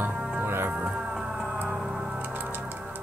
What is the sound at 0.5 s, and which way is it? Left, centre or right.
Music, right.